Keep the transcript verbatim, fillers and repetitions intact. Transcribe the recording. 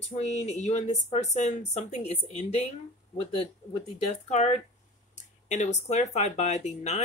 Between you and this person, something is ending with the with the Death card, and it was clarified by the Nine.